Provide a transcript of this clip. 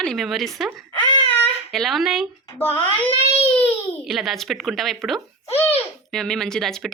నీ మెమరీస్ ఎలా ఉన్నాయి? బాగున్నాయి. ఇలా దాచిపెట్టుకుంటావా ఇప్పుడు? మీ మమ్మీ మంచి దాచిపెట్టి.